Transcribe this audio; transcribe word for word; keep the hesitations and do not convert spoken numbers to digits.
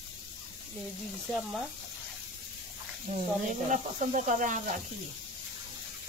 এই দিয়ে দিছে আম্মা। এগুলো পছন্দ করে আর রাখি।